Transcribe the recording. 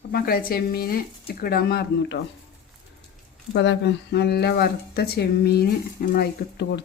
അപ്പം മക്കളെ ചെമ്മീൻ ഇടാൻ മറന്നു കേട്ടോ. അപ്പോൾ അതൊക്കെ നല്ല വറുത്ത ചെമ്മീൻ നമ്മൾ അതിക്ക് ഇട്ട്.